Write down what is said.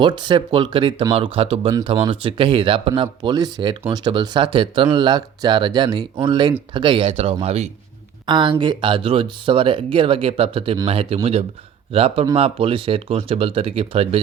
WhatsApp call કરી તમારું ખાતું બંધ થવાનું છે કહી રાપરના police head constable સાથે 3,04,000ની ઓનલાઈન ઠગાઈ આચરવામાં આવી. આ અંગે આજરોજ સવારે 11 વાગ્યે પ્રાપ્ત થતી માહિતી મુજબ, રાપરમાં police head constable તરીકે ફરજ.